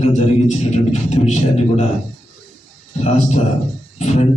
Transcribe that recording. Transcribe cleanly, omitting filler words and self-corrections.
జరిగించినటువంటి ప్రతి విషయాన్ని కూడా రాష్ట్ర ఫ్రంట్.